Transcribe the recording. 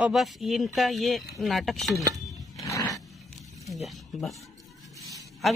और बस इनका ये नाटक शुरू, बस। अब।